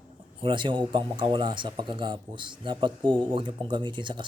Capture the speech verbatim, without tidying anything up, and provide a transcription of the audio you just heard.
Orasyon upang makawala sa pagkagapos. Dapat po huwag niyo pong gamitin sa